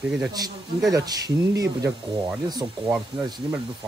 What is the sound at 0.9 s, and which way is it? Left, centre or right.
Speech, centre.